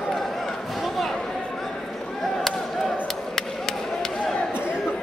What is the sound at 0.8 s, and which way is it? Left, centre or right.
Chatter, centre.